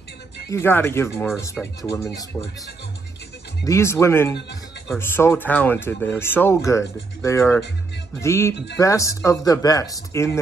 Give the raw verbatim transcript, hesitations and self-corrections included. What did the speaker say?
You gotta give more respect to women's sports. These women are so talented. They are so good. They are the best of the best in